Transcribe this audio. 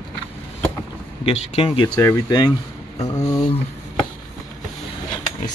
I guess you can't get to everything. Let me